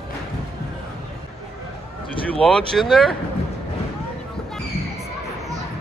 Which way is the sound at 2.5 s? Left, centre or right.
Centre.